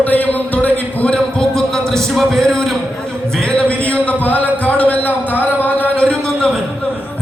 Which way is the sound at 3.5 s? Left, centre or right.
Left.